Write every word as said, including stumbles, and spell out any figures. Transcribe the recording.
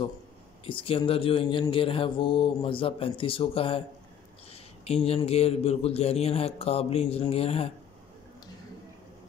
इसके अंदर जो इंजन गियर है वो मज़दा पैंतीस सौ का है। इंजन गियर बिल्कुल जेन्युइन है, काबली इंजन गियर है।